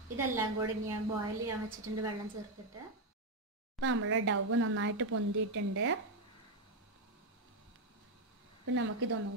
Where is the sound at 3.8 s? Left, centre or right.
Right.